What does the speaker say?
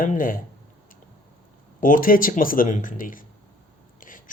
Ortaya çıkması da mümkün değil.